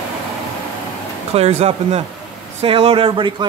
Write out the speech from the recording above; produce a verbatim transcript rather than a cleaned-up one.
Claire's up in the... Say hello to everybody, Claire.